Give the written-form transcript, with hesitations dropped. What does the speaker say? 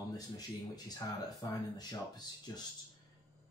On this machine, which is harder to find in the shop. It's just